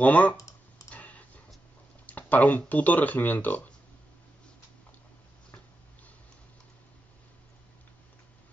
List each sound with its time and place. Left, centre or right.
0.0 s speech: left
0.8 s tick-tock: left
2.0 s speech: left